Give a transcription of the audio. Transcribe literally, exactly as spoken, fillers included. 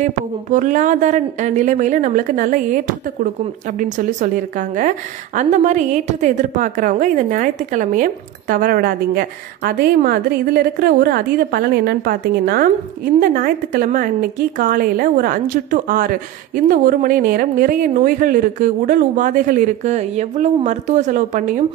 போகும், பொருளாதார நிலைமையில நம்மளுக்கு நல்ல ஏற்றத்தை கொடுக்கும் அப்படின்னு சொல்லி சொல்லியிருக்காங்க. அந்த மாதிரி ஏற்றத்தை எதிர்பார்க்குறவங்க இந்த ஞாயிற்றுக்கிழமையை தவற விடாதீங்க. அதே மாதிரி இதில் இருக்கிற ஒரு அதீத பலன் என்னன்னு பார்த்தீங்கன்னா, இந்த ஞாயிற்றுக்கிழமை அன்னைக்கு காலையில் ஒரு அஞ்சு டு ஆறு இந்த ஒரு மணி நேரம் நிறைய நோய்கள் இருக்குது, உடல் உபாதைகள் இருக்குது, எவ்வளவு மருத்துவ செலவு பண்ணியும்.